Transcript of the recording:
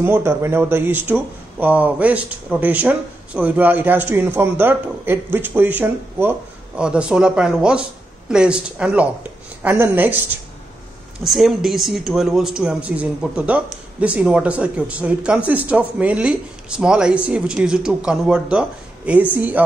Motor whenever the east to west rotation, so it has to inform that at which position the solar panel was placed and locked. And the next same DC 12 volts 2 amps is input to the this inverter circuit. So it consists of mainly small IC which is used to convert the AC.